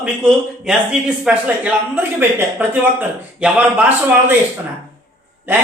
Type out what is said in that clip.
మీకు SGT special ఇలా అందరికీ పెట్టా. ప్రతి ఒక్కరు ఎవరి భాష వాళ్ళదే ఇస్తున్నా.